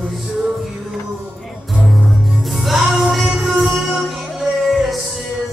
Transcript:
Of you. Follow me through the looking glasses.